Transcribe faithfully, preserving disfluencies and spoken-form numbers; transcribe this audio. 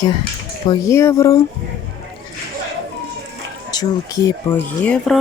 По євро. Чулки по євро.